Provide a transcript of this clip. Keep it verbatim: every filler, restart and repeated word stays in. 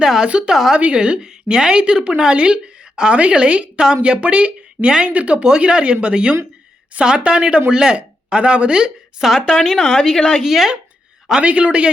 அசுத்த ஆவிகள் நியாயத்தீர்ப்பு நாளில் அவைகளை தாம் எப்படி நியாயந்தீர்க்கப் போகிறார் என்பதையும், சாத்தானிடம் உள்ள, அதாவது சாத்தானின் ஆவிகளாகிய அவைகளுடைய.